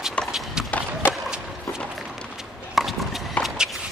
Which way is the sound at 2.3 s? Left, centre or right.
Centre.